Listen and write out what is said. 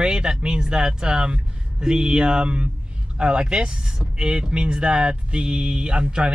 That means that like this, it means that I'm driving.